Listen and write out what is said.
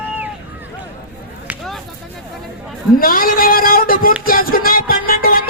నాలుగవ రౌండ్ పూర్తి చేసుకున్నాయి. 1200.